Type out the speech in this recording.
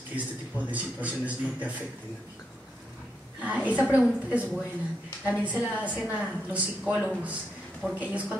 Que este tipo de situaciones no te afecten a ti? Ah, esa pregunta es buena. También se la hacen a los psicólogos, porque ellos cuando